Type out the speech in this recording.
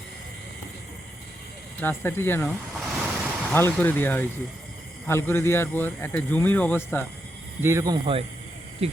রাস্তাটি যেন হাল করে দেওয়া হয়েছে। হাল করে দেওয়ার পর একটা জমির অবস্থা যেরকম হয় ঠিক।